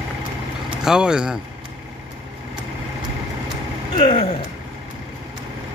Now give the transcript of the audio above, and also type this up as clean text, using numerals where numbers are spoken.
Давай sen.